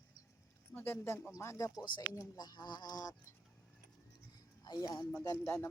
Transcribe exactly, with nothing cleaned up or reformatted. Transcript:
Magandang umaga po sa inyong lahat. Ayan, maganda.